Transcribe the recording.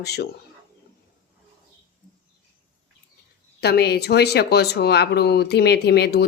તમે જોઈ શકો છો, આપણું ધીમે ધીમે દૂધ.